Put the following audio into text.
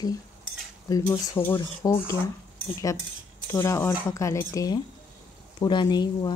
Almost हो गया, मतलब थोड़ा और पका लेते हैं, पूरा नहीं हुआ।